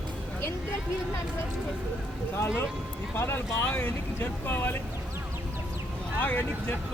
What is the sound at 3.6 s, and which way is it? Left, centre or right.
Speech, left.